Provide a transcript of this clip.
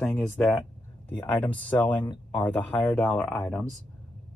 Thing is that the items selling are the higher dollar items.